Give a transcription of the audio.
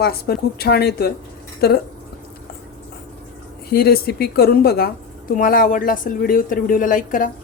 वास पण खूप छान येतोय. तर ही रेसिपी करून बघा. तुम्हाला आवडला असेल व्हिडिओ तर व्हिडिओला लाईक करा.